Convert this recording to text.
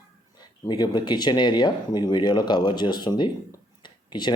మీకు ఇప్పుడు kitchen area మీకు వీడియోలో కవర్ చేస్తుంది. కిచెన్.